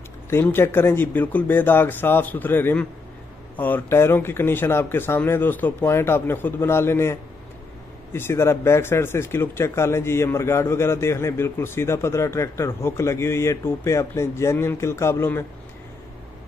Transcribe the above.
Rim check करें जी, बिल्कुल बेदाग साफ़ सुथरे रिम और टायरों की कंडीशन आपके सामने है दोस्तों। पॉइंट आपने खुद बना लेने हैं। इसी तरह बैक साइड से इसकी लुक चेक कर लें जी। ये मरगाड़ वगैरह देख लें, बिल्कुल सीधा पतरा ट्रैक्टर, हुक लगी हुई है टूपे अपने जेन्युइन किल काबलों में।